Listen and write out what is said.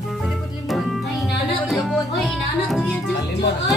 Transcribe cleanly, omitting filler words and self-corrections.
Pwede po limon. Ay, inana to. Oy, inana to ya Jojo. Limon.